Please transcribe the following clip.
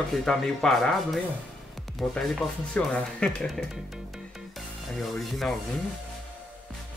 Que ele tá meio parado, né? Botar ele pra funcionar. Aí, ó, originalzinho.